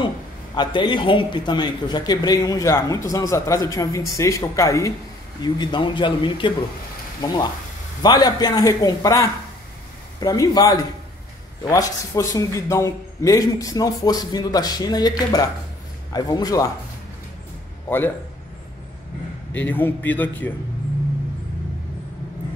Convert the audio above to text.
Até ele rompe também, que eu já quebrei um já. Muitos anos atrás eu tinha 26 que eu caí e o guidão de alumínio quebrou. Vamos lá. Vale a pena recomprar? Pra mim vale. Eu acho que se fosse um guidão, mesmo que se não fosse vindo da China, ia quebrar. Aí vamos lá. Olha ele rompido aqui, ó.